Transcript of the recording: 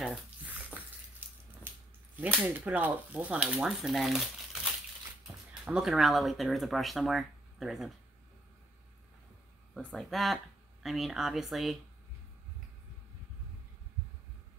I'm guessing we have to put it all both on at once, and then I'm looking around like there is a brush somewhere. There isn't. Looks like that. I mean, obviously,